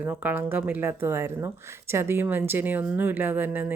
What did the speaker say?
കളങ്കമില്ലാത്തതായിരുന്നു. ചതിയും വഞ്ചനയും ഒന്നുമില്ലാതെ തന്നെ.